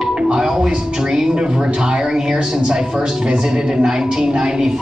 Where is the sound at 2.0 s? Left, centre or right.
Centre.